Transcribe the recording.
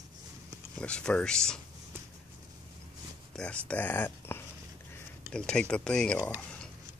This first, that's that. Then take the thing off.